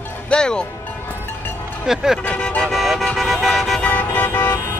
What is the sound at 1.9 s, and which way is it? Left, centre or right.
Speech, centre.